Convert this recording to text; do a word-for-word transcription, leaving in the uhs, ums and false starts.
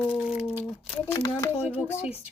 Oo, İçinden Toy Box Chase.